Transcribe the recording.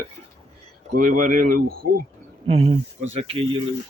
Коли варили уху, козаки їли уху.